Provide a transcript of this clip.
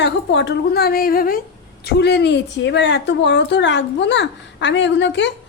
দেখো পটলগুলো আমি এইভাবে ছুলে নিয়েছি। এবার এত বড় তো রাখবো না, আমি এগুলোকে